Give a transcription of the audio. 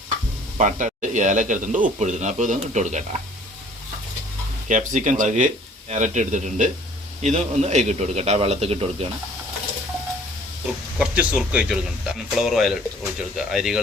പട്ട, ഏലക്ക എടുത്തിട്ടുണ്ട്, ഉപ്പ് എടുത്തിട്ടുണ്ട്. അപ്പോൾ ഇത് ഇട്ട് കൊടുക്കട്ടാ. ക്യാപ്സിക്കം, മുളക്, ക്യാരറ്റ് എടുത്തിട്ടുണ്ട്. ഇത് ഒന്ന് അതിലേക്ക് ഇട്ട് കൊടുക്കട്ടെ. ആ വെള്ളത്തിൽ ഇട്ട് കൊടുക്കുകയാണ്. കുറച്ച് സുർക്ക ഒഴിച്ച് കൊടുക്കണം. സൺഫ്ലവർ ഓയിൽ ഒഴിച്ച് കൊടുക്കുക. അരികൾ.